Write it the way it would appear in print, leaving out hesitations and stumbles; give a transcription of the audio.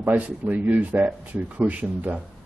Basically use that to cushion the